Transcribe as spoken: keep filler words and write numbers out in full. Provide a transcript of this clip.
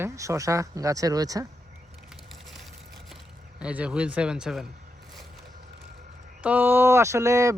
শশা গাছে রয়েছে, এই যে wheel seven seven. তো আসলে।